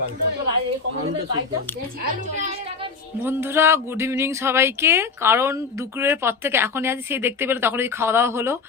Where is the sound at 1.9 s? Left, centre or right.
Right.